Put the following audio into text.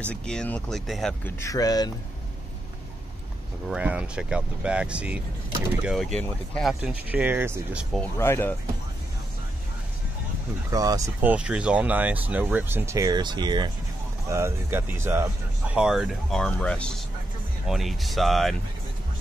Again, look like they have good tread. Look around, check out the back seat. Here we go again with the captain's chairs. They just fold right up. Move across, the upholstery is all nice, no rips and tears here. They've got these hard armrests on each side.